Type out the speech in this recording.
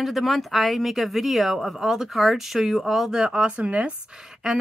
End of the month, I make a video of all the cards, show you all the awesomeness, and